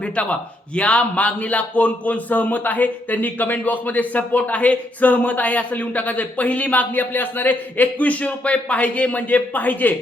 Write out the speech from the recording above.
भेटावा. या मागणीला कोण कोण सहमत आहे त्यांनी कमेंट बॉक्समध्ये सपोर्ट आहे, सहमत आहे असं लिहून टाकायचं. पहिली मागणी आपली असणार आहे 2100 रुपये पाहिजे म्हणजे पाहिजे.